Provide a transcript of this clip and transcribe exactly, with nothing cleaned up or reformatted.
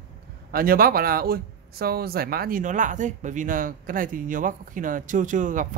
À, nhiều bác bảo là ui sao giải mã nhìn nó lạ thế, bởi vì là cái này thì nhiều bác có khi là chưa chưa gặp.